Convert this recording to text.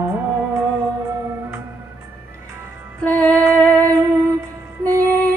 เพลง นี้